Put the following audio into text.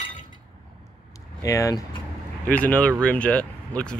And here's another Remjet. Looks